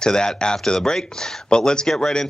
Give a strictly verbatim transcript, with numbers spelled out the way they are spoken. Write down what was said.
To that after the break, but let's get right into